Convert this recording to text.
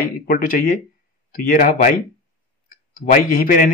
Equal to चाहिए, तो ये रहा y, तो y यहीं पे रहने।